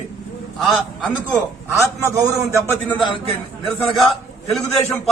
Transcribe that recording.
అందుకు ఆత్మ గౌరవం దెబ్బతిన్న దానికి నిరసనగా తెలుగుదేశం.